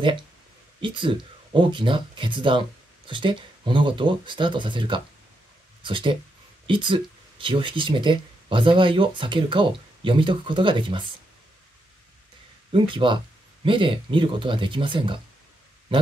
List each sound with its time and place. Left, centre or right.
0.7 s speech: centre
12.7 s speech: centre